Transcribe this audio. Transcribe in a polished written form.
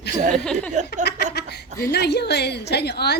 Txiv neej yawg ntshai nyuam os.